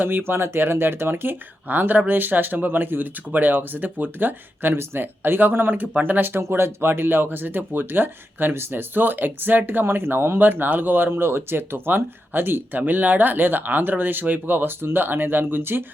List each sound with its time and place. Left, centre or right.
0.0 s speech: right